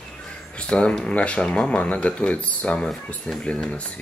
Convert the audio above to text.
Просто наша мама, она готовит самые вкусные блины на свете.